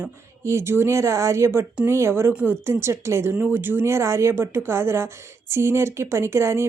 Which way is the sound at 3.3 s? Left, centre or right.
Right.